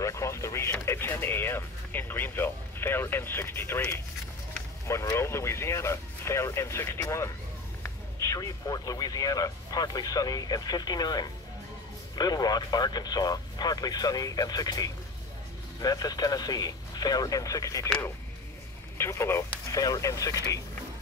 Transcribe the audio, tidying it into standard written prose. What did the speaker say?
Across the region at 10 a.m. In Greenville, fair and 63. Monroe, Louisiana, fair and 61. Shreveport, Louisiana, partly sunny and 59. Little Rock, Arkansas, partly sunny and 60. Memphis, Tennessee, fair and 62. Tupelo, fair and 60.